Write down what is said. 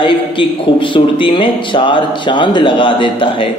Life की खूबसूरती में चार चांद लगा देता है।